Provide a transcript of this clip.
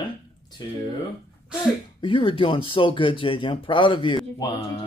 1, 2, 3. You were doing so good, JJ. I'm proud of you. 1.